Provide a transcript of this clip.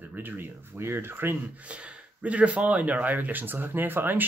Ridirí an Bhoird Chruinn. Ridire Fáin nár éirigh leis an soitheach naofa a aimsiú.